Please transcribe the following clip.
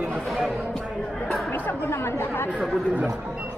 May sago naman lahat. Sago din lang.